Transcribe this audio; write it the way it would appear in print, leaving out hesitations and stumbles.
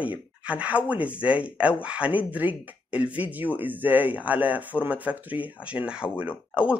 طيب هنحول إزاي أو هندرج الفيديو إزاي على Format Factory عشان نحوله؟ أول.